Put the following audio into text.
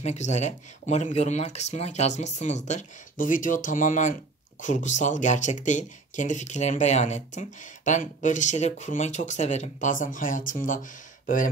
Üzere. Umarım yorumlar kısmına yazmışsınızdır. Bu video tamamen kurgusal, gerçek değil. Kendi fikirlerimi beyan ettim. Ben böyle şeyleri kurmayı çok severim. Bazen hayatımda böyle